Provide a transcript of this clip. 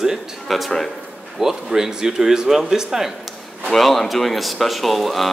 It? That's right. What brings you to Israel this time? Well, I'm doing a special